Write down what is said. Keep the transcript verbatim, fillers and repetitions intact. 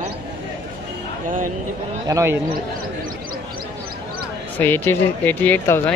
ఎనభై ఎనిమిది. So eighty eighty eight thousand.